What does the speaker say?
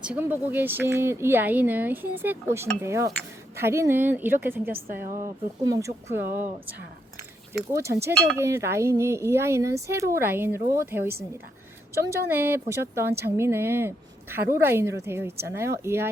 지금 보고 계신 이 아이는 흰색 꽃인데요. 다리는 이렇게 생겼어요. 물구멍 좋고요. 자, 그리고 전체적인 라인이 이 아이는 세로 라인으로 되어 있습니다. 좀 전에 보셨던 장미는 가로 라인으로 되어 있잖아요. 이